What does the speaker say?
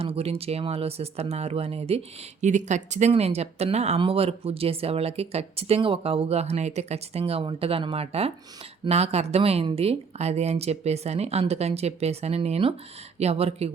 మన గురించి ఏం ఆలోచిస్తున్నారు అనేది. ఇది ఖచ్చితంగా నేను చెప్తున్నా, అమ్మవారి పూజ చేసే వాళ్ళకి ఖచ్చితంగా ఒక అవగాహన అయితే ఖచ్చితంగా ఉంటుందన్నమాట. నాకు అర్థమైంది అది అని చెప్పేసని, అందుకని చెప్పేసని నేను ఎవరికి.